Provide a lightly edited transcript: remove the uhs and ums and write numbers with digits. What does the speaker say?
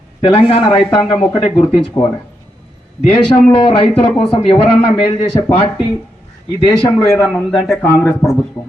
తెలంగాణ రైతాంగం ఒకటే గుర్తించుకోవాలి, దేశంలో రైతుల కోసం ఎవరన్నా మేలు చేసే పార్టీ ఈ దేశంలో ఏదన్నా ఉందంటే కాంగ్రెస్ ప్రభుత్వం.